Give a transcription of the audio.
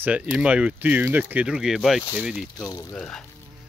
Se imaju ti neke druge bajke, vidite ovo, gledaj.